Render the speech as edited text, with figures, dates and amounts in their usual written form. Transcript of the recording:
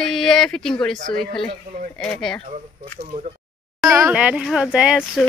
Fitting কৰিছো এইফালে। এয়া লাইট সজাই আছো।